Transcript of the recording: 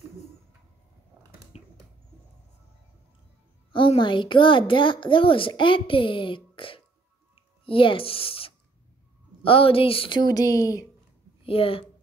Oh my god, that was epic. Yes. Oh, these 2D. Yeah.